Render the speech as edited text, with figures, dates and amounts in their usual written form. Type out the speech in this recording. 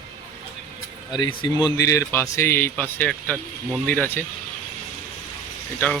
আর এই শিব মন্দিরের পাশেই এই পাশে একটা মন্দির আছে, এটাও।